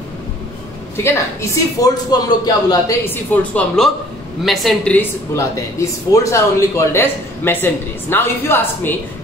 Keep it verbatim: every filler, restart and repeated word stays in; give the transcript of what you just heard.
ठीक है ना। इसी फोल्ड्स को हम लोग क्या बुलाते हैं, इसी फोल्ड्स को हम लोग मेसेंट्रीज बुलाते हैं। These folds are only called as mesenteries. Now if you ask me.